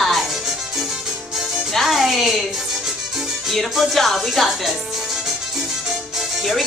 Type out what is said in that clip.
Nice. Beautiful job. We got this. Here we